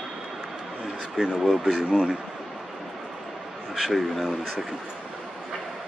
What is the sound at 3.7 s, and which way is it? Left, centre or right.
Speech, centre.